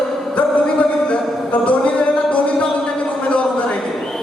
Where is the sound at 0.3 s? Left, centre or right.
Left.